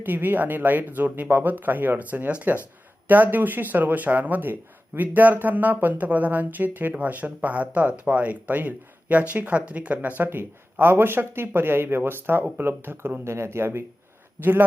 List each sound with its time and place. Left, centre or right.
0.0 s speech: right
10.2 s speech: right
13.3 s speech: right
14.4 s speech: right